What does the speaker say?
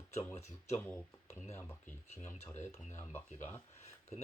5.5에서 6.5 동네 한 바퀴, 김영철의 동네 한 바퀴가. 근데.